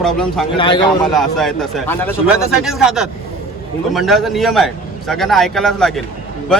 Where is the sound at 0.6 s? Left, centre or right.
Centre.